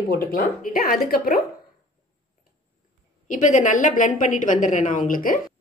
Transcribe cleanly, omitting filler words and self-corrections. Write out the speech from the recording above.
போட்டுக்கலாம். அதுக்கப்புறம் இப்போ இதை நல்லா பிளெண்ட் பண்ணிட்டு வந்துடுறேன் நான் உங்களுக்கு.